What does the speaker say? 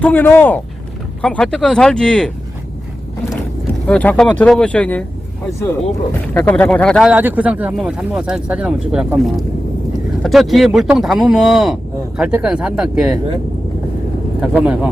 통에 넣어. 가면 갈 때까지 살지. 잠깐만 들어보시오, 형님. 잠깐만, 잠깐만, 잠깐. 아직 그 상태 한 번만 사진 한번 찍고, 잠깐만. 아, 저 뒤에 물통 담으면 갈 때까지 산단께. 그래? 잠깐만.